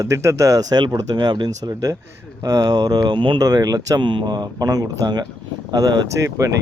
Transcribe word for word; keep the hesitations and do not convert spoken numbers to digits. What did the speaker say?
திட்டத்தை செயல்படுத்துங்க அப்படின்னு சொல்லிட்டு ஒரு மூன்றரை லட்சம் பணம் கொடுத்தாங்க. அதை வச்சு இப்போ.